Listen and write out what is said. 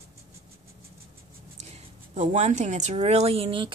But one thing that's really unique